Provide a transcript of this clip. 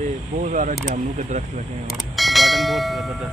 बहुत ज़्यादा जामुनों के दरख्त लगे हैं और गार्डन बहुत ज़बरदस्त।